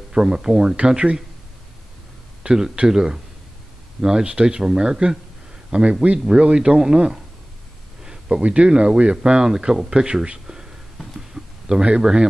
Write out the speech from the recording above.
From a foreign country to the United States of America? I mean, we really don't know. But we do know we have found a couple pictures of Abraham.